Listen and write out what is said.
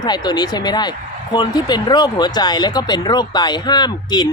ไพรตัวนี้ใช้ไม่ได้ คนที่เป็นโรคหัวใจและก็เป็นโรคไตห้ามกิน